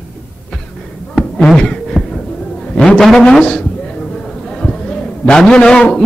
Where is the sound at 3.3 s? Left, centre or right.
Centre.